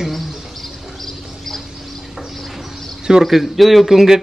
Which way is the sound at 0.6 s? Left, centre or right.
Centre.